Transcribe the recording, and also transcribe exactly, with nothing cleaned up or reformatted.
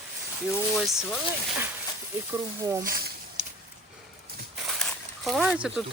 І ось вони, і кругом. Ховаються тут.